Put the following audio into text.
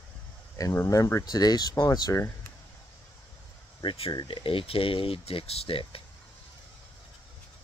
And remember today's sponsor, Richard, aka Dick Stick.